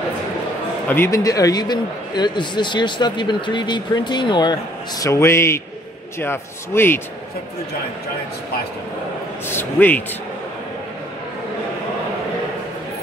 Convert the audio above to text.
Is this your stuff you've been 3D printing or? Sweet, Jeff, sweet. Except for the giant. Giant's plastic. Sweet.